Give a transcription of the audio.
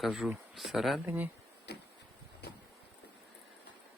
Покажу всередині.